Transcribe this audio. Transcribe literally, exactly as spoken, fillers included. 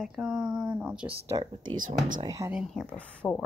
Back on. I'll just start with these ones I had in here before.